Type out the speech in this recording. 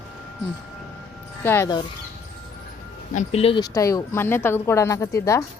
ಕಾಯಿ ಅದಾವ್ರಿ. ನಮ್ಮ ಪಿಲ್ಲುಗೆ ಇಷ್ಟ ಇವು. ಮೊನ್ನೆ ತೆಗೆದು ಕೊಡೋಣಕತ್ತಿದ್ದ.